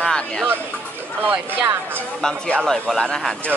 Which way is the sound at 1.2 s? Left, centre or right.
Right.